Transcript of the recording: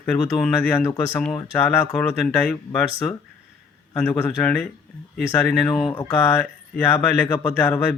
పెరుగుతూ ఉన్నది. అందుకోసము చాలా కూరలు తింటాయి బర్డ్స్. అందుకోసం చూడండి, ఈసారి నేను ఒక 50 లేకపోతే 60.